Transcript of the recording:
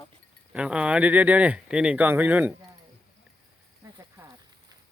เอาเดี๋ยวเดี๋ยวเดี๋ยวนี่กล้องเขาอยู่นู่น น่าจะขาด